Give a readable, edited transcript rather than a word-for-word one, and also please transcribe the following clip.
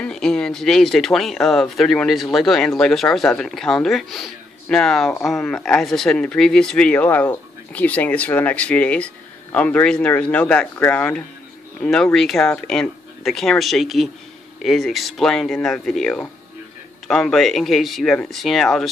And today is day 20 of 31 Days of LEGO and the LEGO Star Wars Advent Calendar. Now, as I said in the previous video, I will keep saying this for the next few days. The reason there is no background, no recap, and the camera shaky is explained in that video. But in case you haven't seen it, I'll just